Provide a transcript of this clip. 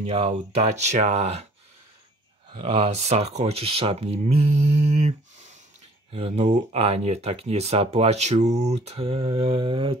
Удача. А захочешь, обними. Ну, они так не заплачут.